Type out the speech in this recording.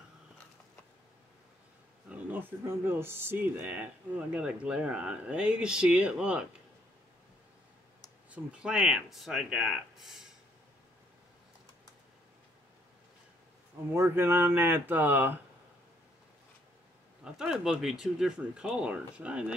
I don't know if you're going to be able to see that. Oh, I got a glare on it. There you can see it. Look. Some plants I got. I'm working on that, I thought it must be two different colors.